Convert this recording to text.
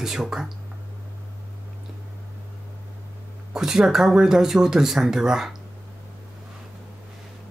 でしょうか。こちら川越第一ホテルさんでは。